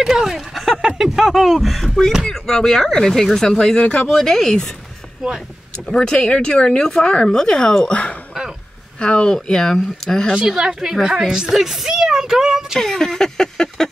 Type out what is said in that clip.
Going? I know. We are going to take her someplace in a couple of days. What? We're taking her to her new farm. Look at how, yeah. I have She left me behind. She's like, see ya, I'm going on the trailer.